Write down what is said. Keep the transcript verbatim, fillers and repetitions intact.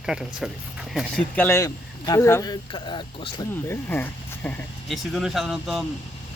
কাঁঠাল, সরি। শীতকালে কাঁঠাল। কষ্ট লাগবে। হ্যাঁ। এই সিজনে সাধারণত।